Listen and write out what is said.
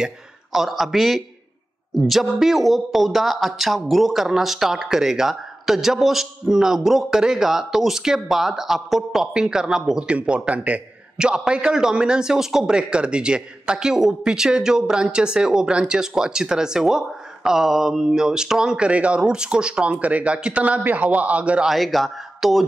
और अभी जब भी वो पौधा अच्छा ग्रो करना स्टार्ट करेगा, तो जब वो ग्रो करेगा तो उसके बाद आपको टॉपिंग करना बहुत इंपॉर्टेंट है। जो अपाइकल डोमिनेंस है उसको ब्रेक कर दीजिए, ताकि वो पीछे जो ब्रांचेस है वो ब्रांचेस को अच्छी तरह से वो स्ट्रांग करेगा, रूट्स को स्ट्रांग करेगा। कितना भी हवा अगर आएगा तो।